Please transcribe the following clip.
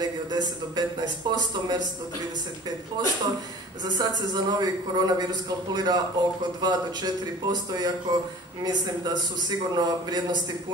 Negdje od 10 do 15%, MERS do 35%. Za sad se za novi koronavirus kalkulira oko 2 do 4%, iako mislim da su sigurno vrijednosti puno.